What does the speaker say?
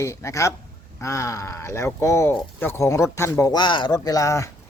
นะครับ แล้วก็เจ้าของรถท่านบอกว่ารถเวลา